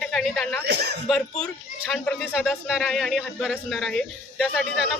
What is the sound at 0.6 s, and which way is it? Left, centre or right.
Speech, right.